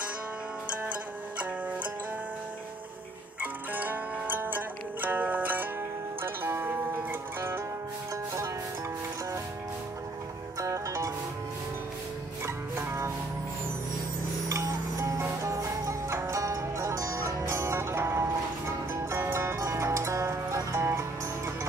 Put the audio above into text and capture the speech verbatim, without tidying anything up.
(no speech)